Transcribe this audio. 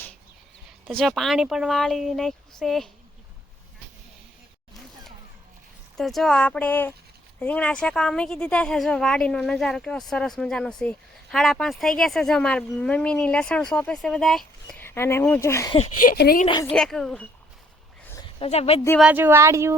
તો જો પાણી પણ વાળી નાખ્યું છે. તો જો આપણે રીંગણા શેકાવા મૂકી દીધા છે. જો વાડીનો નજારો કેવો સરસ મજાનો છે. 5:30 થઈ ગયા છે. જો મારા મમ્મીની લસણ સોંપે છે બધાય અને હું જો રીંગણા શેકું. તો જો બધી બાજુ વાડિયું.